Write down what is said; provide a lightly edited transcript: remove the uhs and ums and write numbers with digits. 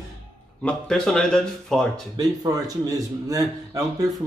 Uma personalidade forte. Bem forte mesmo, né? É um perfume.